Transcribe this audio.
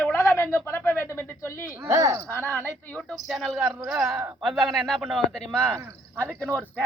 உலகம் எங்கும் பரப்ப வேண்டும் என்று சொல்லி, ஆனா அனைத்து யூடியூப் சேனல்காரங்க வந்தாங்கன்னா என்ன பண்ணுவாங்க தெரியுமா? அதுக்குன்னு ஒரு